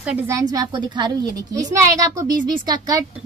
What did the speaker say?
का डिजाइन मैं आपको दिखा रही हूँ, ये देखिए इसमें आएगा आपको 20-20 का कट।